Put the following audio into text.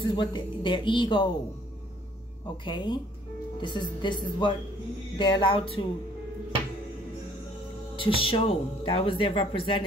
Is what their ego, okay? This is what they're allowed to show. That was their representative.